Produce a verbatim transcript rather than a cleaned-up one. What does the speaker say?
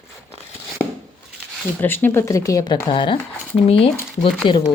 ಈ ಪ್ರಶ್ನೆ ಪತ್ರಿಕೆಯ ಪ್ರಕಾರ ನಿಮಗೆ ಗೊತ್ತಿರಬಹುದು.